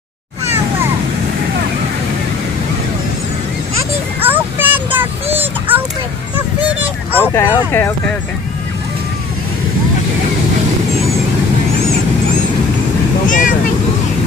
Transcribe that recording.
That is open. The feet open. The feet is open. Okay.